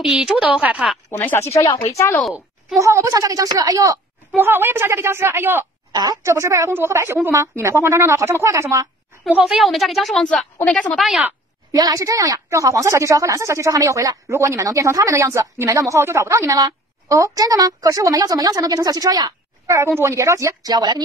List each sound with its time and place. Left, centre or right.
0.0 s a woman's voice: centre
1.1 s speech: left
1.6 s speech: left
2.8 s a woman's voice: right
4.4 s a woman's voice: right
5.9 s a sound: right
6.2 s a woman's voice: right
9.4 s a woman's voice: centre
10.3 s a woman's voice: centre
11.7 s a woman's voice: right
20.6 s speech: right